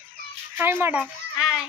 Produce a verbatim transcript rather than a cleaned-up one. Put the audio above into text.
Hi ಮಾಡ. Hi.